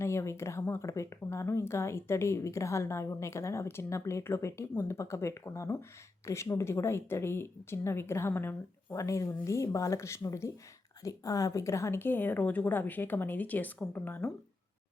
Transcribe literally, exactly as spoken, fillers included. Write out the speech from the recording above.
విగ్రహము అక్కడ పెట్టుకున్నాను. ఇంకా ఇత్తడి విగ్రహాలు నావి ఉన్నాయి కదా, అవి చిన్న ప్లేట్లో పెట్టి ముందు పక్క పెట్టుకున్నాను. కృష్ణుడిది కూడా ఇత్తడి చిన్న విగ్రహం అని అనేది ఉంది, బాలకృష్ణుడిది. అది ఆ విగ్రహానికి రోజు కూడా అభిషేకం అనేది చేసుకుంటున్నాను.